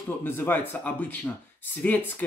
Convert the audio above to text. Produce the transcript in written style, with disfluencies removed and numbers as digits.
Что называется обычно светское.